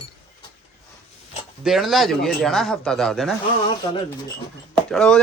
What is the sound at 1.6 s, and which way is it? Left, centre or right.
Speech, centre.